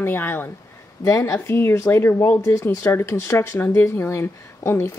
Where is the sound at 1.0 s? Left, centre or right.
Left.